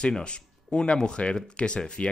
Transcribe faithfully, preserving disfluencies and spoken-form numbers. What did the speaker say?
Una mujer que se decía.